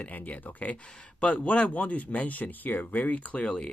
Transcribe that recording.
End yet, okay? But what I want to mention here very clearly